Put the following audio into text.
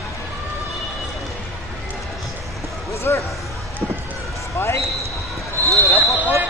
Wizard. Spike. Good. Up, up, up.